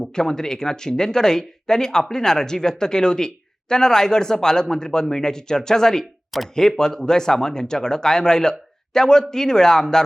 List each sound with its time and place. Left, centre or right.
0.0 s speech: centre